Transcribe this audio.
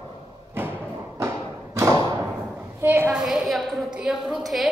हे आहे यकृत. यकृत हे.